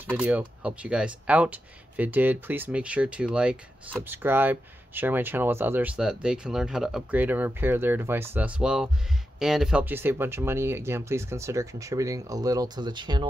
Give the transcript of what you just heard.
Video helped you guys out. If it did, please make sure to like, subscribe, share my channel with others so that they can learn how to upgrade and repair their devices as well. And if it helped you save a bunch of money, again, please consider contributing a little to the channel.